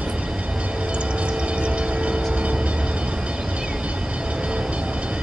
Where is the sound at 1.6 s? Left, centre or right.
Right.